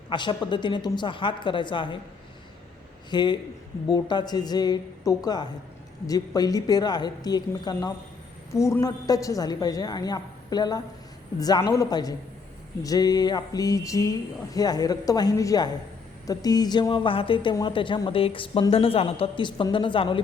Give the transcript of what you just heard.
अशा पद्धतीने तुमचा हात करायचा आहे. हे बोटाचे जे टोकं आहेत, जी पहिली पेरं आहेत, ती एकमेकांना पूर्ण टच झाली पाहिजे आणि आपल्याला जाणवलं पाहिजे. जे आपली जी हे आहे रक्तवाहिनी जी आहे, तर ती जेव्हा वाहते तेव्हा त्याच्यामध्ये एक स्पंदनं जाणवतात. ती स्पंदनं जाणवली.